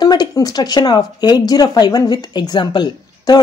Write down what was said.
Arithmetic instruction of 8051 with example. Third.